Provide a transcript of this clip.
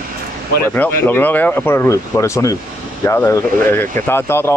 Lo primero que es por el ruido, por el sonido. Ya, que está adaptado a trabajar.